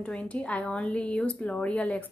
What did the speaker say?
20, I only used L'Oreal.